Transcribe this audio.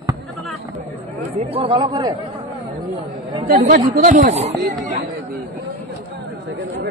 Receive কর ভালো করে। কোথায় ঢুকাচ্ছিস, কোথায় ঢুকাচ্ছিস?